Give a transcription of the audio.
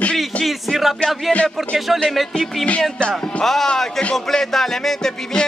Free, si rapeas bien es porque yo le metí pimienta. ¡Ay, qué completa! Le mete pimienta.